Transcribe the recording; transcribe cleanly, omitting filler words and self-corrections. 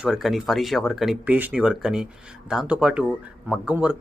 Work అని, ఫరీషా work అని, పేష్ని work అని, దాంతోపాటు మగ్గం వర్క్.